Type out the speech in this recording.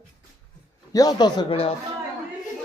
या आता सगळे आत.